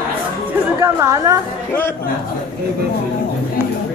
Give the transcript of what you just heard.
这是干嘛呢？